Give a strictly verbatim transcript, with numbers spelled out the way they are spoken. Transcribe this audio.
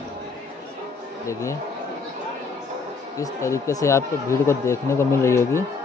देखिए किस तरीके से आपको भीड़ को देखने को मिल रही होगी।